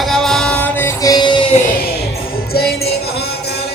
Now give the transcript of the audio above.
భగవానికి, ఉజ్జయిని.